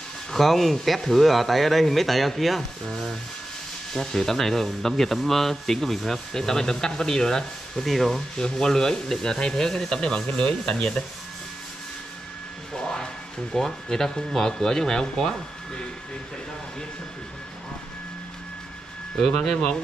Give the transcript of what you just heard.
Không, test thử ở tay ở đây thì mới tẩy ở kia. À, test thử tấm này thôi, tấm kia tấm chính của mình phải không? Đấy, tấm này tấm cắt mất đi rồi đấy. Mất đi rồi. Thì không có lưới, định là thay thế cái tấm này bằng cái lưới tản nhiệt đấy. Không có à? Không có, người ta không mở cửa chứ không phải không có. Để chạy ra ngoài kia xem thử xem có. Ừ, mang cái móng.